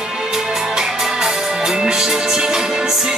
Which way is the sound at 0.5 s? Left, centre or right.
Centre.